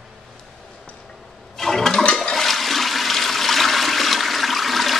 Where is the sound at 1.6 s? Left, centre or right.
Centre.